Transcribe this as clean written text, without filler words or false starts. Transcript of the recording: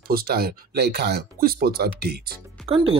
Postayo la ekhaya kwi-Sports Update. Kanti.